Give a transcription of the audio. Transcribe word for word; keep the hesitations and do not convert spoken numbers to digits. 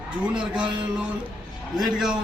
Junior కాలేజీలో లేట్గా.